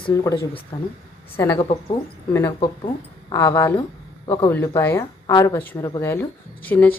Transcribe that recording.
కూడా చూపిస్తాను. శనగపప్పు, మినగపప్పు, ఆవాలు, ఒక ఉల్లిపాయ, 6 పచ్చిమిరపకాయలు చిన్న.